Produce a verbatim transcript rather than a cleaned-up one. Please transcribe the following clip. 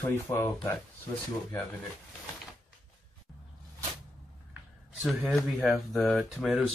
twenty-four hour pack. So let's see what we have in it. So here we have the tomato.